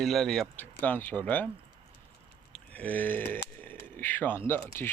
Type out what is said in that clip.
Şeyler yaptıktan sonra şu anda atış.